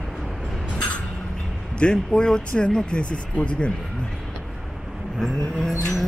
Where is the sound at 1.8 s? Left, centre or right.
Left.